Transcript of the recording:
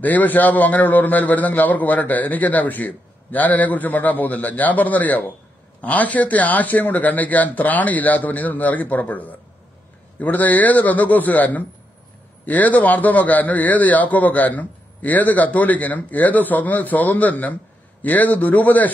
ദൈവശാപം അങ്ങനെയുള്ളവർ മേൽ വരുന്നെങ്കിൽ അവർക്ക് വരട്ടെ, എനിക്കെന്നാ വിഷയം? ഞാൻ അതിനെക്കുറിച്ച് മിണ്ടാൻ പോകുന്നില്ല. ഞാൻ പറഞ്ഞറിയാവോ, ആശയത്തെ ആശയം കൊണ്ട് ഖണ്ഡിക്കാൻ ത്രാണിയില്ലാത്തവൻ ഇതിൽ ഇറങ്ങി പുറപ്പെടരുത്. ഇവിടുത്തെ ഏത് ബന്ധക്കോസുകാരനും ഏത് മാർത്തോമക്കാരനും ഏത് യാക്കോബക്കാരനും ഏത് കത്തോലിക്കനും ഏത് സ്വതന്ത്രനും ഏത് ദുരുപദേശ